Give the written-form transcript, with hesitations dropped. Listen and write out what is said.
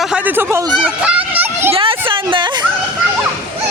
Hadi top havuzuna. Gel sen de.